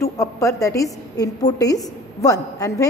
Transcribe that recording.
To upper, that is input is 1, and when